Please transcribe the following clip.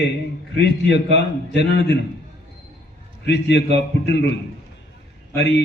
క్రీస్తు యొక్క జనన దినం, క్రీస్తు యొక్క పుట్టినరోజు. మరి.